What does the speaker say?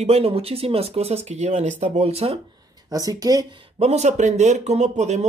Y bueno, muchísimas cosas que llevan esta bolsa. Así que vamos a aprender cómo podemos.